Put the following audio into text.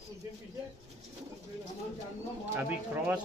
अभी क्रॉस।